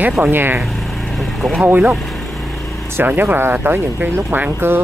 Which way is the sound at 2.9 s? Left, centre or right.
Right.